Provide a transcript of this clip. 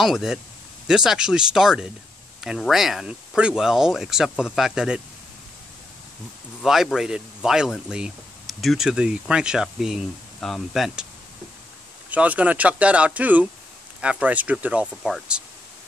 With it, this actually started and ran pretty well, except for the fact that it vibrated violently due to the crankshaft being bent. So I was going to chuck that out too after I stripped it all for parts.